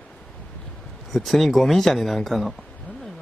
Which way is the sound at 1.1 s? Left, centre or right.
Centre.